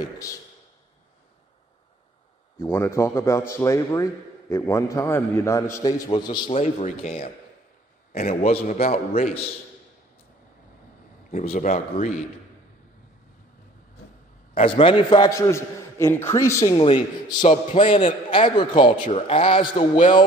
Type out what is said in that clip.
You want to talk about slavery? At one time, the United States was a slavery camp. And it wasn't about race. It was about greed. As manufacturers increasingly supplanted agriculture as the